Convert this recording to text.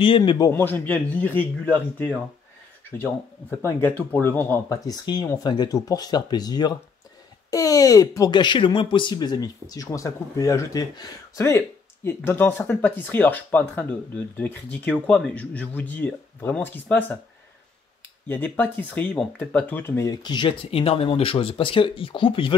Mais bon, moi j'aime bien l'irrégularité, hein. Je veux dire, on ne fait pas un gâteau pour le vendre en pâtisserie, on fait un gâteau pour se faire plaisir. Et pour gâcher le moins possible, les amis. Si je commence à couper, à jeter. Vous savez, dans certaines pâtisseries, alors je suis pas en train de les critiquer ou quoi, mais je vous dis vraiment ce qui se passe. Il y a des pâtisseries, bon, peut-être pas toutes, mais qui jettent énormément de choses. Parce qu'ils coupent, ils veulent.